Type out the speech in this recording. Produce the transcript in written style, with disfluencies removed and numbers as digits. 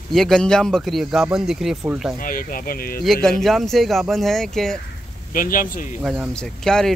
ये गंजाम बकरी है, गाबन दिख रही है फुल टाइम। हाँ, ये गाबन है। ये गंजाम से गाबन है कि गंजाम से ही है। गंजाम से। क्या रेट?